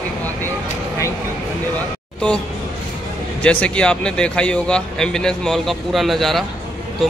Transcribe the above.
दिखवाते हैं। Thank you, धन्यवाद। तो जैसे कि आपने देखा ही होगा एम्बिनेंस मॉल का पूरा नज़ारा। तो।